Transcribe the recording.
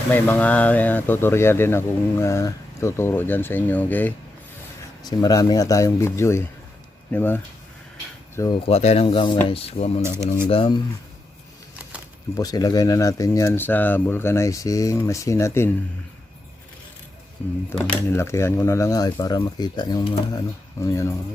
May mga tutorial din akong tuturo dyan sa inyo, okay? Kasi marami nga tayong video eh. Di ba? So, kuha tayo ng gum, guys. Kuha muna ako ng gum. Tapos ilagay na natin yan sa vulcanizing machine natin. Ito, nilakihan ko na lang ay para makita yung mga ano, ano.